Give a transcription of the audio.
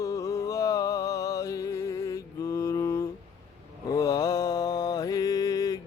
Waheguru Waheguru.